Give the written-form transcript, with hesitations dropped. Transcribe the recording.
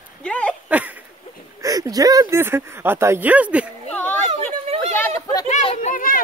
Yes, dice. Hasta yes, dice. Ay, ya por aquí.